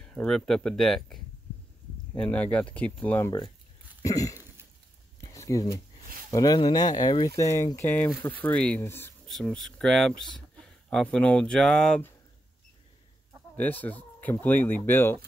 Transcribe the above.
I ripped up a deck and I got to keep the lumber. Excuse me. But other than that, everything came for free. Some scraps off an old job. This is completely built.